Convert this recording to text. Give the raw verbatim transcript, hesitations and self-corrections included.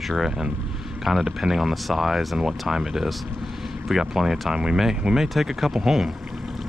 Measure it, and kind of depending on the size and what time it is. If we got plenty of time, we may we may take a couple home.